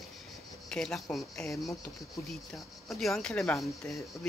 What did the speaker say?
Che l'acqua è molto più pulita. Oddio, anche Levante.